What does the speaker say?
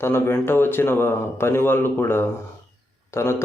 తన వెంట వచ్చిన పని వాళ్ళు కూడా తనతో.